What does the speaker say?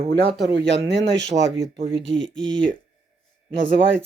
Регулятору я не знайшла відповіді, і називається.